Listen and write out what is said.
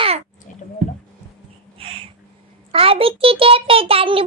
এটা বলো। আমি।